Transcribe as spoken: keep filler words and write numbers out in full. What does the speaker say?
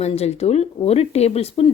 மஞ்சள் தூள், ஒரு டேபிள் ஸ்பூன்.